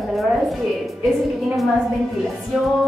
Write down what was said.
La verdad es que es el que tiene más ventilación.